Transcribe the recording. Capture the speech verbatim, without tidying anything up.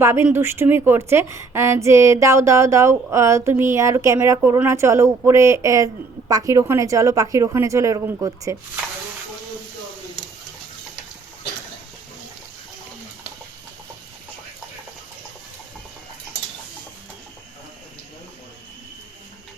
বাবিন দুষ্টুমি করছে যে দাও দাও দাও, তুমি আর ক্যামেরা করো না, চলো উপরে পাখির ওখানে চলো, পাখির ওখানে চলো, এরকম করছে।